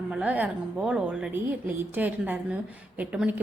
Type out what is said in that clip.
നമ്മൾ ഇറങ്ങുമ്പോൾ already late ആയിട്ടുണ്ടായിരുന്നു. 8 മണിക്ക്.